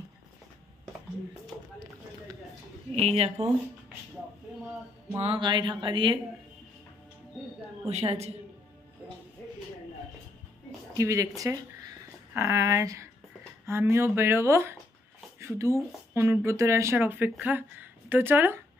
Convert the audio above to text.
এই দেখো মা গায়ে ঢাকা দিয়ে বসে আছে, টিভি দেখছে। আর আমিও বেরোবো, শুধু অনুব্রতের আসার অপেক্ষা। তো চলো।